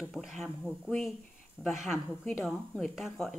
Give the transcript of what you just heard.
Được một hàm hồi quy và hàm hồi quy đó người ta gọi.